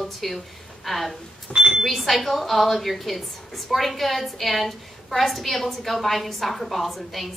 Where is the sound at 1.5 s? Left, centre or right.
Centre.